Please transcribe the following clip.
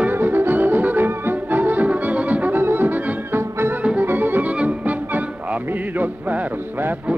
Tā mīļo zvēru svētku.